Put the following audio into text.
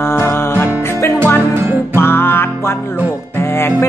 ทเป็นวันอุบาทวันโลกแตกเป็น